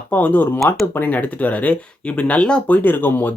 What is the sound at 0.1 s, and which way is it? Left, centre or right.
Speech, left.